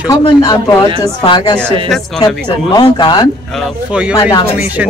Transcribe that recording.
Willkommen an Bord des Fahrgastschiffes Captain Morgan. For your Mein Name ist information,